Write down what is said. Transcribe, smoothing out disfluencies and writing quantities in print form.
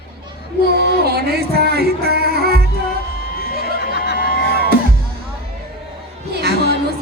โง่ในสายตาเธอ เพลงพอหนู